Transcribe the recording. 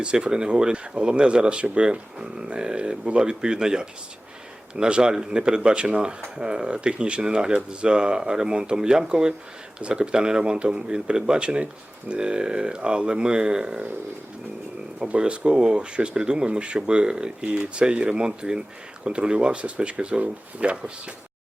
Цифри не говорять. Головне зараз, щоб була відповідна якість. На жаль, не передбачено технічний нагляд за ремонтом ямковий, за капітальним ремонтом він передбачений, але ми обов'язково щось придумаємо, щоб і цей ремонт він контролювався з точки зору якості.